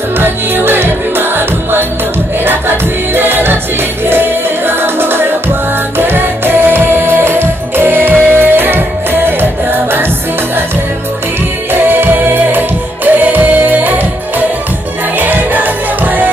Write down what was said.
Manyiwe ebima alumwa nnyo era kati leero kike mwoyo gwange, abasinga gye muli, naye ndabye.